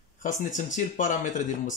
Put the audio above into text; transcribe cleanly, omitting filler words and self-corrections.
خاصني تمثيل بارامتر ديال.